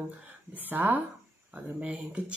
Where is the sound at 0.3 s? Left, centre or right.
Right.